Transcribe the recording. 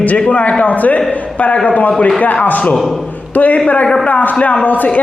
যে কোনো একটা হচ্ছে প্যারাগ্রাফ তোমার পরীক্ষায় আসলো। তো এই প্যারাগ্রাফটা আসলে আমরা হচ্ছে